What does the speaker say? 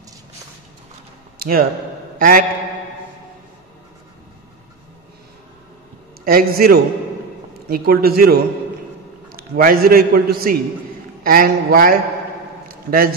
Here at x0 equal to 0, y0 equal to c and y dash.